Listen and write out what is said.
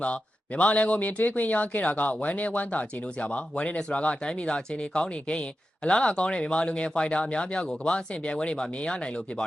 မှာမြန်မာအလံကိုမြင်တွေ့ခွင့်ရခဲ့တာကဝမ်းနည်းဝမ်းသာကြည်နူးစရာပါ။ဝမ်းနည်းတယ်ဆိုတာကတိုင်းပြည်သားချင်းတွေကောင်းနေခဲ့ရင်အလားအလာကောင်းတဲ့မြန်မာလူငယ်ဖိုက်တာအများပြားကိုကမ္ဘာအဆင့်ပြိုင်ပွဲတွေမှာမြင်ရနိုင်လို့ဖြစ်ပါ။